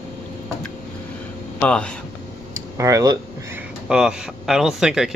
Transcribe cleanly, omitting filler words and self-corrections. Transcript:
All right, look. I don't think I can.